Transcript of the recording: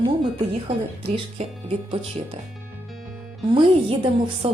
Тому ми поїхали трішки відпочити. Ми їдемо в